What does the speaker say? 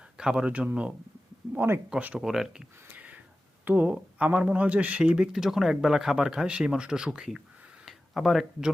খাবারের জন্য অনেক কষ্ট করে আর কি। তো আমার মনে হয় যে সেই ব্যক্তি যখন একবেলা খাবার খায় সেই মানুষটা সুখী। আবার একজন।